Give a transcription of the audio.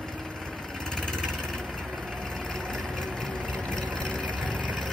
(no speech)